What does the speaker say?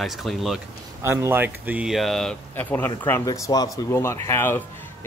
Nice clean look. Unlike the F100 CrownVic swaps, we will not have